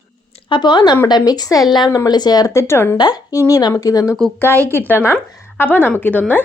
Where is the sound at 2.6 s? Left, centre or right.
Left.